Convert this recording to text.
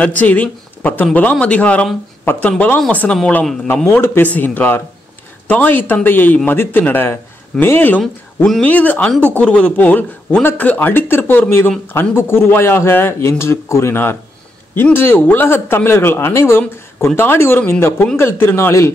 நற்செய்தி 19ஆம் அதிகாரம் 19ஆம் வசனம் மூலம் நம்மோடு பேசுகின்றார். தாய் தந்தையை மதித்து நட, மேலும் உன் மீது அன்பு கூறுவது போல் உனக்கு அடுத்திருப்பவர் மீதும் அன்பு கூறுவாயாக என்று கூறினார். இன்று உலகத் தமிழர்கள் அனைவரும் கொண்டாடி வரும் இந்த பொங்கல் திருநாளில்.